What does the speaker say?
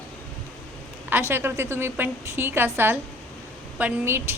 आशा करते तुम्ही पण ठीक असाल, पण मी.